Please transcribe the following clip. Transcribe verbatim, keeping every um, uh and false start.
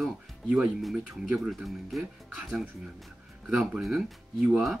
이와 잇몸의 경계부를 닦는 게 가장 중요합니다. 그 다음번에는 이와